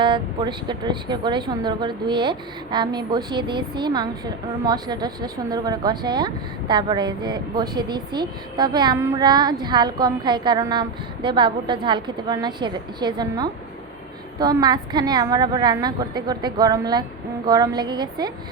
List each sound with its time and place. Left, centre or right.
0.0 s a woman's voice: centre